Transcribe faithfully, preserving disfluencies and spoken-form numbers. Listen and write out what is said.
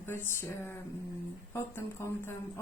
Być pod tym kątem.